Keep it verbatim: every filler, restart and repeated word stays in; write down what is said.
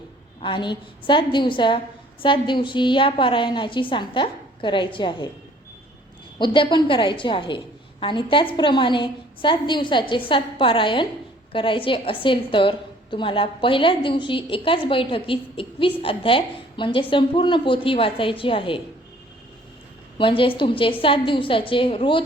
आणि सात दिवसा सात दिवशी या पारायणाची सांगता करायची आहे, उद्यापन करायचे आहे. आणि त्याचप्रमाणे सात दिवसाचे सात पारायण करायचे असेल तर तुम्हाला पहिल्याच दिवशी एकाच बैठकीत एकवीस अध्याय म्हणजे संपूर्ण पोथी वाचायची आहे. म्हणजेच तुमचे सात दिवसाचे रोज.